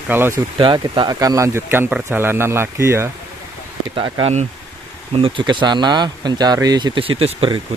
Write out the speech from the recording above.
Kalau sudah, kita akan lanjutkan perjalanan lagi ya. Kita akan menuju ke sana mencari situs-situs berikutnya.